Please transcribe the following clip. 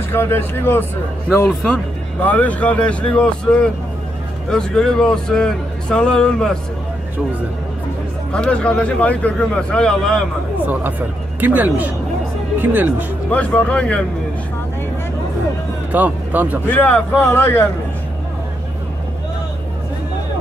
Kardeşlik olsun. Ne olsun? Barış kardeşlik olsun. Özgürlük olsun. İnsanlar ölmesin. Çok güzel. Kardeş kardeşin kanı dökülmesin. Hadi Allah'a emanet. Sağ ol, aferin. Kim gelmiş? Kim gelmiş? Başbakan gelmiş. Tamam, tamam canım. Bir de Afgan hala gelmiş.